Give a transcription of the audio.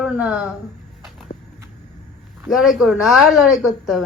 না, লড়াই করো না, আর লড়াই করতে হবে।